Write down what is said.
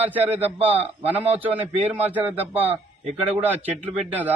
మార్చారే తప్ప, వనమహోత్సవం అనే పేరు మార్చారే తప్ప ఎక్కడ కూడా చెట్లు పెట్టిన.